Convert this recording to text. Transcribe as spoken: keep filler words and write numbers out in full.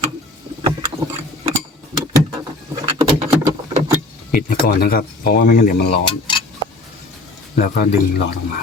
ปิดให้ก่อนนะครับ เพราะว่าไม่งั้นเดี๋ยวมันร้อน แล้วก็ดึงหลอดออกมา